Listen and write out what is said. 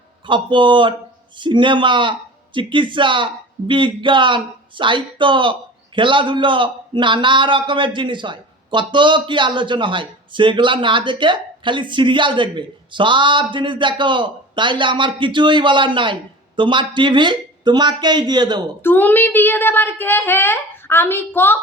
খবর, সিনেমা, চিকিৎসা, বিজ্ঞান, সাহিত্য, খেলাধুলো, নানা রকমের জিনিস হয়, কত কি আলোচনা হয়। সেগুলা না দেখে খালি সিরিয়াল দেখবে। সব জিনিস দেখো, তাইলে আমার কিছুই বলার নাই। তোমার টিভি তোমাকেই দিয়ে দেবো। তুমি দিয়ে দেবার কে হে? আমি।